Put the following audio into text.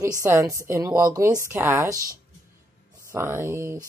Cents in Walgreens cash. 5.